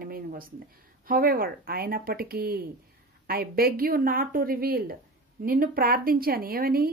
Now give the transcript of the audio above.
Meaning వస్తుంది. However అయినప్పటికీ, I beg you not to reveal, నిన్ను ప్రార్థించాను. ఏమని?